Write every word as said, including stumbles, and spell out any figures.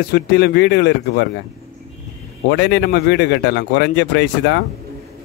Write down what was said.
சுற்றிலும் வீடுகள் இருக்குது பாருங்கள். உடனே நம்ம வீடு கட்டலாம். குறைஞ்ச ப்ரைஸு தான்.